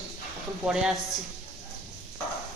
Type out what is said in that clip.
এখন পরে আসছি।